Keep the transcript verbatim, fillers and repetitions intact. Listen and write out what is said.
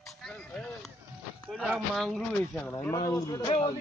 মাংরু হয়েছে মাংরু।